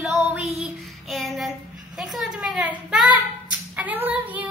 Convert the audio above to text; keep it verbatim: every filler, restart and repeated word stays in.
And then thanks for watching, my guys. Bye, and I love you.